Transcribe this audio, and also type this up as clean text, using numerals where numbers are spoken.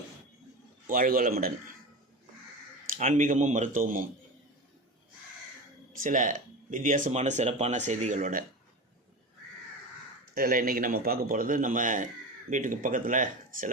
வாழ்க வளமுடன். ஆன்மீகமும் மருத்துவமும் சில வித்தியாசமான சிறப்பான செய்திகளோட இதில் இன்றைக்கி நம்ம பார்க்க போகிறது, நம்ம வீட்டுக்கு பக்கத்தில் சில